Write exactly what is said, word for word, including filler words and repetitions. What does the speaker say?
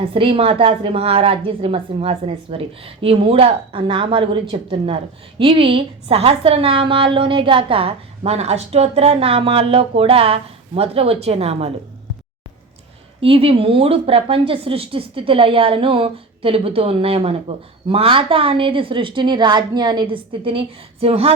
శ్రీమాత, శ్రీ మహారాజ్ఞి, శ్రీమ సింహాసనేశ్వరి ఈ మూడు నామాల గురించి చెప్తున్నారు. ఇవి సహస్రనామాల్లోనే గాక మన అష్టోత్తర నామాల్లో కూడా మొదట వచ్చే నామాలు. ఇవి మూడు ప్రపంచ సృష్టి స్థితి లయాలను తెలుపుతూ ఉన్నాయి మనకు. మాత అనేది సృష్టిని, రాజ్ఞ అనేది స్థితిని, సింహా.